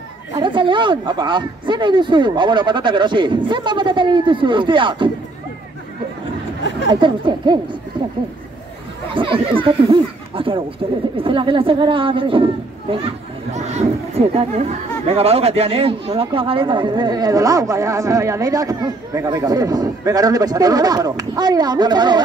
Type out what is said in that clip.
Arratsaldeon! Apa. Zer nahi duzu? Ba, bueno, patatak erosi. Zenbat patata nahi dituzu? Guztiak! Aitor, guztiak ez, guztiak ez. Eskatu bi. Ah, claro, guztiak. Bestela geratzen gara. Venga. Batzuetan, eh? Venga, badaukatean, eh? Nolakoa garen, edo lau, baina denak. Venga, venga, venga. Venga, erosle paisano, erosle paisano. Hori da, muchas.